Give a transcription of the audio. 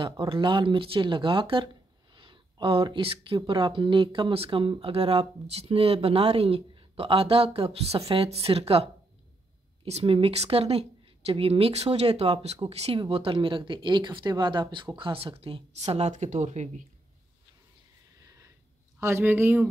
और लाल मिर्चें लगाकर और इसके ऊपर आपने कम से कम, अगर आप जितने बना रही हैं तो आधा कप सफ़ेद सिरका इसमें मिक्स कर दें। जब ये मिक्स हो जाए तो आप इसको किसी भी बोतल में रख दें, एक हफ़्ते बाद आप इसको खा सकते हैं सलाद के तौर पे भी। आज मैं गई हूँ।